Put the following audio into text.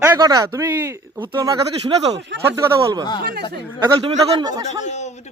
এই কটা তুমি উত্তর মার কথা কি শুনেছো? সত্যি কথা বলবা। তাহলে তুমি তখন।